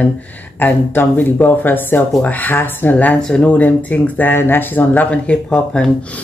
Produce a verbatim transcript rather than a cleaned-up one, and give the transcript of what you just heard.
And, and done really well for herself, bought a house in Atlanta and all them things there. Now she's on Love and Hip Hop and